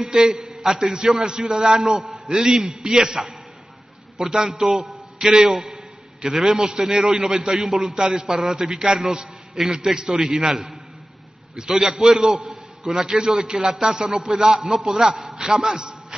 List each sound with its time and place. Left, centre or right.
0.2 s a man's voice: right